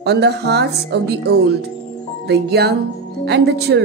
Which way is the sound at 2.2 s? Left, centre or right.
Right.